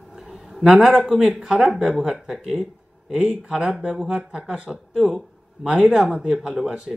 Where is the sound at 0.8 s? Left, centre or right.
Centre.